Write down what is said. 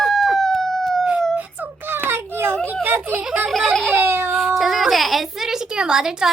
손가락이 여기까지 있단 말이에요. 죄송해요. 제가 S를 시키면 맞을 줄.